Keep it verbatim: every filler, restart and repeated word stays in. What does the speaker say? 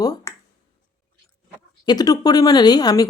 এতটুকু পরিমাণেরই আমি।